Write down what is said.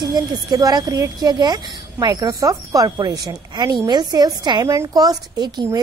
Engine किसके द्वारा create किया गया है? Microsoft corporation. And email saves time and cost. एक ईमेल।